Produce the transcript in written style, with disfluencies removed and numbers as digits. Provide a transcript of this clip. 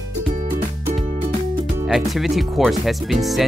Activity course has been sent.